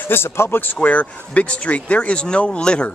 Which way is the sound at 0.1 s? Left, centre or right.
Left.